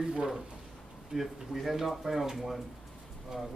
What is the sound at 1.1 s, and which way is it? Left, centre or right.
Speech, centre.